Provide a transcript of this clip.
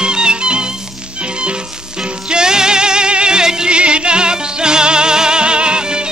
Και εκείνα.